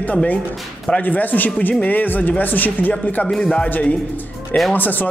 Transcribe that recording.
Também para diversos tipos de mesa, diversos tipos de aplicabilidade aí. É um acessório.